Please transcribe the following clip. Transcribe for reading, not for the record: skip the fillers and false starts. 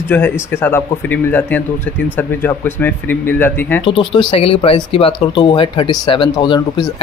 जो है इसके साथ आपको फ्री मिल जाती हैं, 2 से 3 सर्विस जो आपको इसमें फ्री मिल जाती हैं। तो दोस्तों इस साइकिल की प्राइस की बात करूँ तो वो है 37,000 रुपीज़।